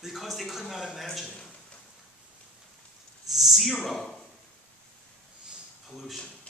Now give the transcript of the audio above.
Because they could not imagine it. Zero pollution.